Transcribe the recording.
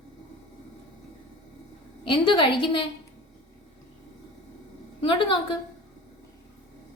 എന്തു കഴിക്കുന്നേ? ഇങ്ങോട്ട് നോക്ക്.